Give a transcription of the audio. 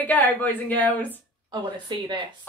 We go, boys and girls. I want to see this.